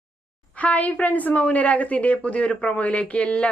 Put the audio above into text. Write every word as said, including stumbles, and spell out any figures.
hi friends, മൗനരാഗത്തിന്റെ പുതിയൊരു പ്രൊമോയിലേക്ക് എല്ലാ